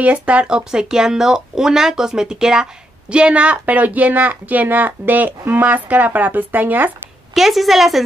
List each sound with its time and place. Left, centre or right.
0.0 s speech: right
7.3 s a woman's voice: centre